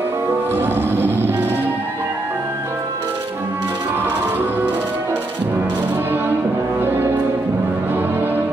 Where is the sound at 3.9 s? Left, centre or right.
Right.